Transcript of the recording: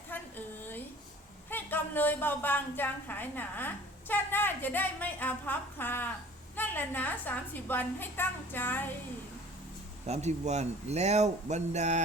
ท่านเอ๋ย ให้กรรมเลยเบาบางจางหายหนา ชาติหน้าจะได้ไม่อาภัพคา นั่นแหละนะ30 วันให้ตั้งใจ 30 วัน แล้วบรรดา